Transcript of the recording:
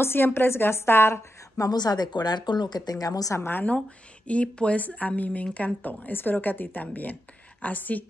No siempre es gastar, vamos a decorar con lo que tengamos a mano y pues a mí me encantó. Espero que a ti también. Así.